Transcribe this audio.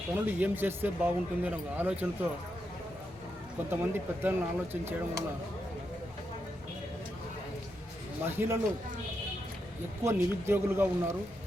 పనులు ఏం చేస్తే బాగుంటుంది అనే ఒక ఆలోచనతో కొంతమంది పెద్దలను ఆలోచన చేయడం వల్ల మహిళలు ఎక్కువ నిరుద్యోగులుగా ఉన్నారు.